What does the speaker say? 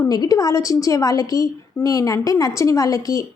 Negative ఆలోచించే వాళ్ళకి, నేనంటే నచ్చని వాళ్ళకి.